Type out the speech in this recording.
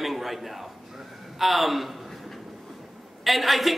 Right now. And I think